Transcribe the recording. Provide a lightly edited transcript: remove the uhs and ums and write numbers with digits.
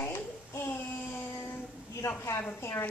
And you don't have a parent.